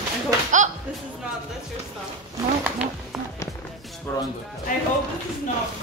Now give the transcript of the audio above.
I hope this is not, that's your stuff. No, no, no. Just put on the I hope this is not.